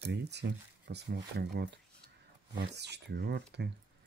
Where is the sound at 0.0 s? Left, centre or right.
Right.